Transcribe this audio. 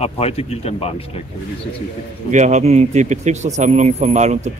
Ab heute gilt ein Warnstreik, habe ich das jetzt richtig verstanden? Wir haben die Betriebsversammlung formal unterbrochen.